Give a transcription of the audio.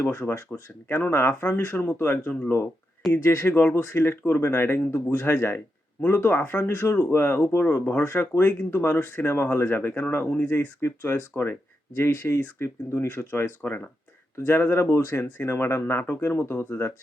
বসবাস করছেন। কেননা আফরান নিশোর মতো একজন লোক যে সে গল্প সিলেক্ট করবে না, এটা কিন্তু বোঝাই যায়। মূলত আফরান নিশোর উপর ভরসা করেই কিন্তু মানুষ সিনেমা হলে যাবে, কেননা উনি যে স্ক্রিপ্ট চয়েস করে, যেই সেই স্ক্রিপ্ট কিন্তু নিশো চয়েস করে না। তো যারা যারা বলছেন সিনেমাটা নাটকের মতো হতে যাচ্ছে।